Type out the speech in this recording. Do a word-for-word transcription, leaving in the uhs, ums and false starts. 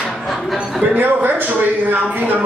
But you know, eventually, you know, I'm being a